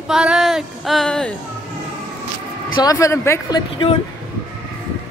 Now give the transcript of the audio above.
Park. Hey. Ik zal even een backflipje doen.